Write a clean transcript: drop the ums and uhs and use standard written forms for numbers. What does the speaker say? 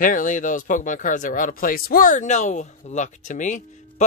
Apparently, those Pokemon cards that were out of place were no luck to me.